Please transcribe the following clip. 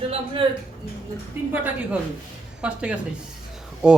আপনার 3 পাটা কি হবে, 5 টাকা সাইজ। ও।